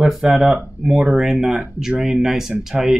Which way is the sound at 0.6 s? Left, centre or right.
Centre.